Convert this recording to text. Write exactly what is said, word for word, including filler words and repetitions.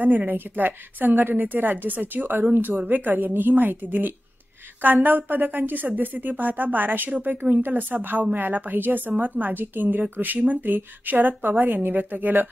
निर्णय घेतलाय. संघटनेचे राज्य सचिव अरुण जोरवेकर यांनी ही माहिती दिली. कांदा उत्पादकांची सद्यस्थिती पाहता बाराशे रुपये क्विंटल असा भाव मिळाला पाहिजे, असं मत माजी केंद्रीय कृषी मंत्री शरद पवार यांनी व्यक्त केलं.